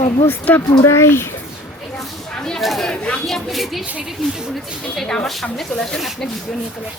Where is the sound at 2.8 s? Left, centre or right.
Centre.